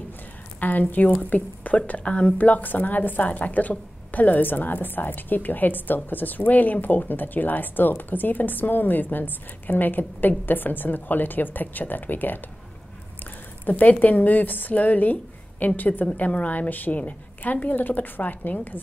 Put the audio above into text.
And you'll be put blocks on either side, like little pillows on either side, to keep your head still, because it's really important that you lie still, because even small movements can make a big difference in the quality of picture that we get. The bed then moves slowly into the MRI machine. It can be a little bit frightening because